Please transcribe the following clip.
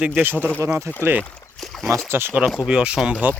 দিক দিয়ে সতর্ক না থাকলে মাছ চাষ করা খুবই অসম্ভব।